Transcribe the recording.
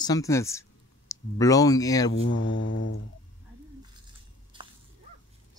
Something that's blowing air.